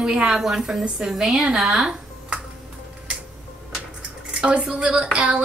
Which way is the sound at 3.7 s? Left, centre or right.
Centre.